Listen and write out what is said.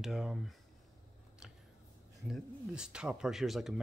And this top part here is like a